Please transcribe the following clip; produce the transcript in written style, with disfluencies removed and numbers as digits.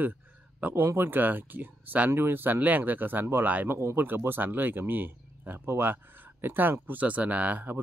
บางองค์เพิ่นก็ฉันอยู่ ฉันแลงแต่ก็ฉันบ่หลาย บางองค์เพิ่นก็บ่ฉันเลยก็มีนะ เพราะว่าในทางพุทธศาสนา พระ